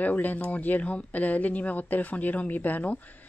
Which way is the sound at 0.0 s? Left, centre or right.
Left.